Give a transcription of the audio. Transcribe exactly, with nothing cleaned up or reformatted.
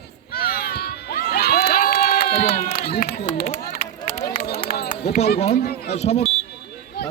এবং মিস করলো গোপালগঞ্জ। সম।